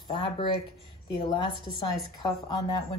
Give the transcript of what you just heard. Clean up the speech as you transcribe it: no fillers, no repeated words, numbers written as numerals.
Fabric, the elasticized cuff on that one.